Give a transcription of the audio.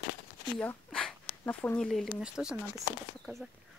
И я на фоне Лели. Мне что же надо себе показать?